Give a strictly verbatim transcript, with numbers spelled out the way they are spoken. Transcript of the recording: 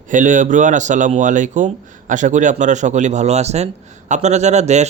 Hello everyone, আসসালামু আলাইকুম। আশা করি আপনারা সকলেই ভালো আছেন। আপনারা যারা দেশ।